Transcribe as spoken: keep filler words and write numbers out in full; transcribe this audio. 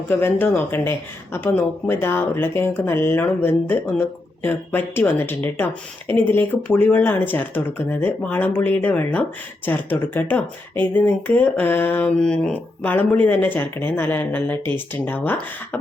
നമുക്ക് വെന്തോ നോക്കണ്ടേ. അപ്പോൾ നോക്കുമ്പോൾ ഇതാ ഉരുളക്കിഴങ്ങൊക്കെ നല്ലോണം വെന്ത് ഒന്ന് വറ്റി വന്നിട്ടുണ്ട് കേട്ടോ. ഇനി ഇതിലേക്ക് പുളിവെള്ളമാണ് ചേർത്ത് കൊടുക്കുന്നത്. വാളംപുളിയുടെ വെള്ളം ചേർത്ത് കൊടുക്കുക കേട്ടോ. ഇത് നിങ്ങൾക്ക് വാളംപുളി തന്നെ ചേർക്കണേ, നല്ല നല്ല ടേസ്റ്റ് ഉണ്ടാവുക.